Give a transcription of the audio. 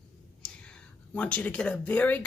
I want you to get a very